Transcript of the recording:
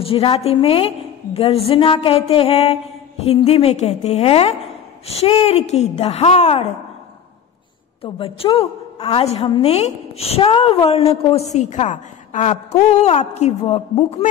गुजराती में गर्जना कहते हैं, हिंदी में कहते हैं शेर की दहाड़। तो बच्चों, आज हमने श वर्ण को सीखा। आपको आपकी वर्कबुक में।